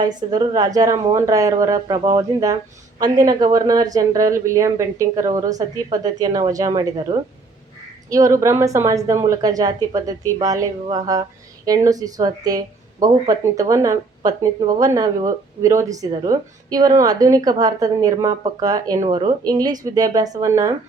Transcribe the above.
ಬದಲಾಯಿಸಿದರು. ರಾಜಾರಾಮ್ ಮೋಹನ್ ರಾಯರವರ ಪ್ರಭಾವದಿಂದ ಅಂದಿನ governor general William ಬೆಂಟಿಂಕರವರು ಸತಿ ಪದ್ಧತಿಯನ್ನು ವಜಾ ಮಾಡಿದರು. ಇವರು ಬ್ರಹ್ಮ ಸಮಾಜದ ಮೂಲಕ ಜಾತಿ ಪದ್ಧತಿ, ಬಾಲ್ಯ ವಿವಾಹ, ಹೆಣ್ಣು ಶಿಶು ಹತ್ಯೆ, ಬಹುಪತ್ನಿತ್ವವನ್ನು ವಿರೋಧಿಸಿದರು. ಇವರು ಆಧುನಿಕ ಭಾರತದ ನಿರ್ಮಾಪಕ ಎನ್ನುವರು. ಇಂಗ್ಲೀಷ್ ವಿದ್ಯಾಭ್ಯಾಸವನ್ನು.